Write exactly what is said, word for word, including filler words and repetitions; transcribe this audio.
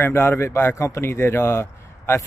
Out of it by a company that uh, I